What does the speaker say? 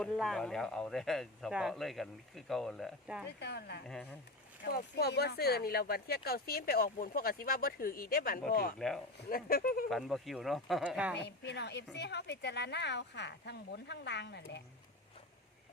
นล่าง บ่แล้วเอาแต่เฉพาะเลยกันคือเก่าแหละ จ้า คือเก่าล่ะ พ่อบ่ซื้อนี่เราบัดเที่ยเก่าซีนไปออกบุญพ่อก็สิว่าบ่ถืออีกได้บัดพ่อ บ่ถึกแล้วฝันบ่คิวเนาะ ค่ะ ให้พี่น้อง FC เฮาพิจารณาเอาค่ะ ทั้งบนทั้งล่างนั่นแหละ